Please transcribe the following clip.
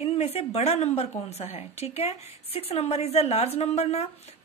इनमें से बड़ा नंबर कौन सा है, ठीक है। 6 number is the large number ना।